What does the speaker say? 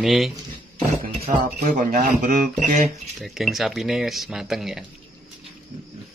Ini Daging sapi kok nyambelke. Daging sapine wis mateng ya.